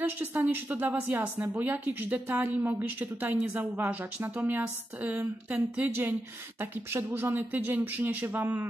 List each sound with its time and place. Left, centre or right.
0.0 s a woman's voice: right